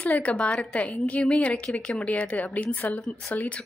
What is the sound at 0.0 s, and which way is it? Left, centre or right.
A woman's voice, left.